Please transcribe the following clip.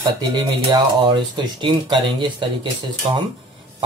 पतीले में लिया और इसको स्टीम करेंगे। इस तरीके से इसको हम।